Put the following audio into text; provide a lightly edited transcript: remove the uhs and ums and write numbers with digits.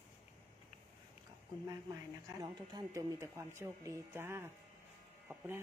ขอบคุณมากมายนะคะ น้องทุกท่านจงมีแต่ความโชคดีจ้า ขอบคุณ.